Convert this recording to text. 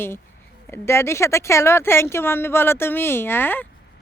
ড্যাডির সাথে খেলো আর thank you mummy বলো তুমি। হ্যাঁ।